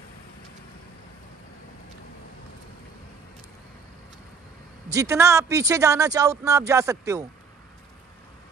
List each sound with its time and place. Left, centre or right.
4.8 s a man's voice: centre